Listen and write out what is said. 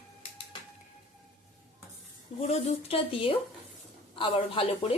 গুঁড়ো দুধটা দিয়েও আবার ভালো করে।